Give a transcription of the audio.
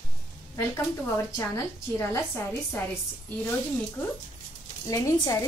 Welcome to our channel Chirala sarees. ఈరోజు మీకు Lenin saris.